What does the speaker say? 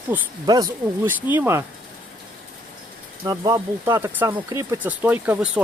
Без углосніма на два болта так само кріпиться, стойка висока.